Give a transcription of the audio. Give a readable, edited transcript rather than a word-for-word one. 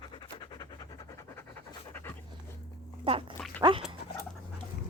Так.